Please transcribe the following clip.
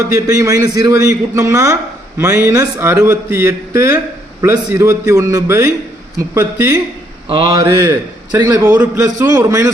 48ஐயும் minus 20ஐயும் கூட்டினோம்னா minus 68 plus 21 by 36. சரிங்களா? இப்போ ஒரு ப்ளஸும் ஒரு மைனஸ்.